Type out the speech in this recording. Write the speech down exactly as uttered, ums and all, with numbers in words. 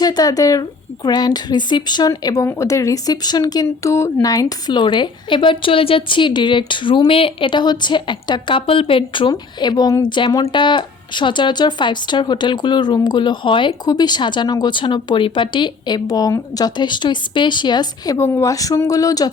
তাদের grand reception এবং ওদের রিসিপশন কিন্তু নাইন্থ ফ্লোরে। এবার চলে যাচ্ছি ডিরেক্ট রুমে। এটা হচ্ছে একটা কাপল বেডরুম এবং যেমনটা সচরাচর ফাইভ স্টার হোটেলগুলোর রুমগুলো হয়, খুবই সাজানো গোছানো, পরিপাটি এবং যথেষ্ট স্পেশিয়াস এবং ওয়াশরুমগুলো।